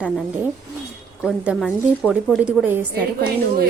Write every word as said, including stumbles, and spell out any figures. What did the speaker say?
కొంతమంది పొడి పొడిది కూడా వేస్తారు, కానీ నేను.